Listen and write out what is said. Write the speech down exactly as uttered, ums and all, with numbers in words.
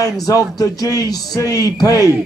Of the G C P.